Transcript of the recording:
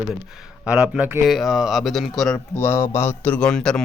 আর আপনাকে আবেদন করার 72 ঘন্টার।